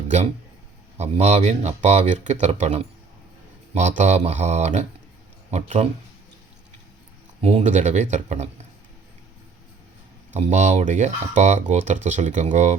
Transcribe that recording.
அம்மாவின் அப்பாவிற்கு தர்ப்பணம். மாதா மகான மற்றும் 3 தடவை தர்ப்பணம். அம்மாவுடைய அப்பா கோத்திரத்தை சொல்லிக்கோங்க.